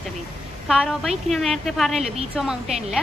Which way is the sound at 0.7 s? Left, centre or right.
Centre.